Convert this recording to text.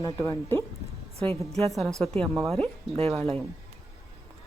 ఉన్నటువంటి శ్రీ విద్యా సరస్వతి అమ్మవారి దేవాలయం.